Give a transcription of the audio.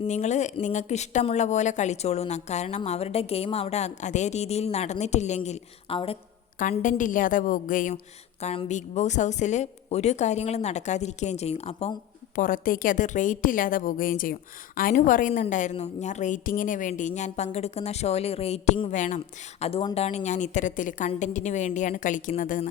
നിങ്ങൾക്ക് ഇഷ്ടമുള്ള പോലെ കളിച്ചോളൂ എന്നാണ്. കാരണം അവരുടെ ഗെയിം അവിടെ അതേ രീതിയിൽ നടന്നിട്ടില്ലെങ്കിൽ അവിടെ കണ്ടന്റ് ഇല്ലാതെ പോവുകയും ബിഗ് ബോസ് ഹൗസിൽ ഒരു കാര്യങ്ങളും നടക്കാതിരിക്കുകയും ചെയ്യും. അപ്പം പുറത്തേക്ക് അത് റേറ്റ് ഇല്ലാതെ പോവുകയും ചെയ്യും. അനു പറയുന്നുണ്ടായിരുന്നു, ഞാൻ റേറ്റിങ്ങിന് വേണ്ടി, ഞാൻ പങ്കെടുക്കുന്ന ഷോയിൽ റേറ്റിംഗ് വേണം, അതുകൊണ്ടാണ് ഞാൻ ഇത്തരത്തിൽ കണ്ടൻറ്റിന് വേണ്ടിയാണ് കളിക്കുന്നതെന്ന്.